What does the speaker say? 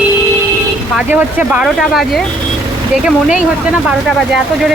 বাজে হচ্ছে 12টা বাজে, দেখে মনেই হচ্ছে না 12টা বাজে, এত জোরে।